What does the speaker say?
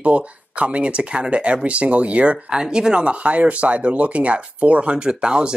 Coming into Canada every single year. And even on the higher side, they're looking at 400,000.